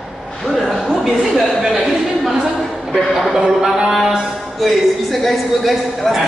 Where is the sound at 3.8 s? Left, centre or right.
Centre.